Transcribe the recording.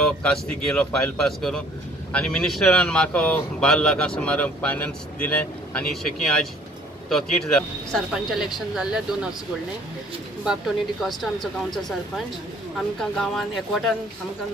कास्ती गेलो फायल पास करून आनी मिनिस्टरान म्हाका 12 लाखां सुमार फायनान्स दिलें आनी शेकी आज तो तीट जाला. सरपंच इलेक्शन जाल्लें 2 वर्सां घडलें. बाब टोनी डिकॉस्टा आमचो गांवचो सरपंच. आमकां गांवान एकवटान आमकां.